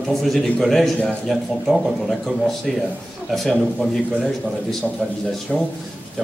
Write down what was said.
Quand on faisait des collèges il y a 30 ans, quand on a commencé à faire nos premiers collèges dans la décentralisation, c'était